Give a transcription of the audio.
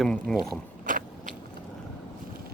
Мохом.